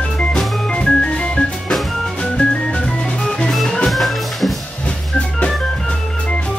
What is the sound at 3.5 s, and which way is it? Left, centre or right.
Music, centre.